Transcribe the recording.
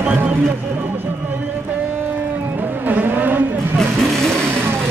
Maravilloso, vamos aplaudiendo.